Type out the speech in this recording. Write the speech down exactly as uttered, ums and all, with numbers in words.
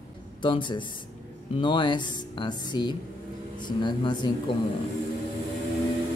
Entonces, no es así, sino es más bien como.